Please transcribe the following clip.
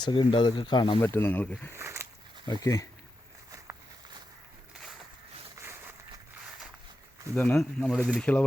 ഒക്കെ ഉണ്ട്, അതൊക്കെ കാണാൻ പറ്റും നിങ്ങൾക്ക്. ഓക്കെ, ഇതാണ് നമ്മുടെ ഇതിലേക്കുള്ള.